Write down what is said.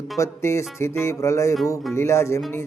ઉત્પત્તિ, સ્થિતિ, પ્રલય રૂપ લીલા જેમની.